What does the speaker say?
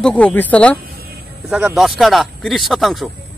টুকু বীজতলা? এ জায়গা 10 কাঠা 30 শতাংশ।